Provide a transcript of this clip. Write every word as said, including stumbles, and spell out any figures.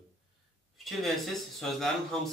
Fikir versiniz, sözlərin hamısı.